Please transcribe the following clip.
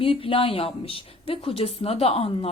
Bir plan yapmış ve kocasına da anlatmış.